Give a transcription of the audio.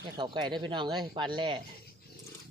แค่เขาไก่ได้อพี่น้องเอ้ยปานแร่